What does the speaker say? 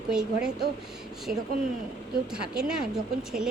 এই ঘরে তো সেরকম কেউ থাকে না, যখন ছেলে।